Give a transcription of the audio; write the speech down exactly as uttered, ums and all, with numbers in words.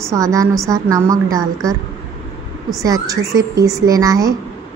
स्वादानुसार नमक डालकर उसे अच्छे से पीस लेना है।